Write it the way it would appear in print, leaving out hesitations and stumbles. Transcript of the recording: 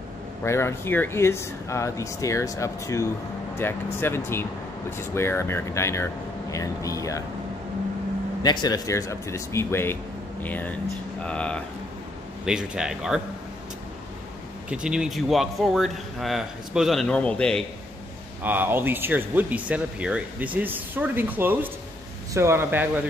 Right around here is the stairs up to deck 17, which is where American Diner and the next set of stairs up to the Speedway and Laser Tag are. Continuing to walk forward, I suppose on a normal day, all these chairs would be set up here. This is sort of enclosed, so on a bad weather